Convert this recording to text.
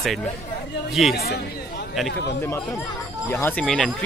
Side में, ये हिस्से में यहाँ लिखा वंदे मातरम। यहाँ से मेन एंट्री।